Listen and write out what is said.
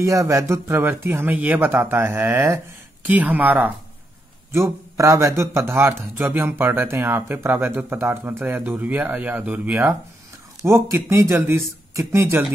या वैद्युत प्रवृत्ति हमें यह बताता है कि हमारा जो परावैद्युत पदार्थ, जो अभी हम पढ़ रहे थे यहाँ पे, परावैद्युत पदार्थ मतलब या ध्रुवीय या अध्रुवीय, वो कितनी जल्दी।